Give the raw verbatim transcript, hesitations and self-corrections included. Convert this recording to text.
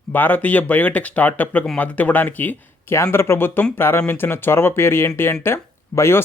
భారతీయ Biotech స్టార్టప్లకు మద్దతు ఇవ్వడానికి కేంద్ర ప్రభుత్వం ప్రారంభించిన చొరవ పేరు ఏంటి అంటే బయో.